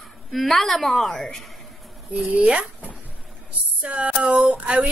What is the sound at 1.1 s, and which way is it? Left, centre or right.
Speech, centre.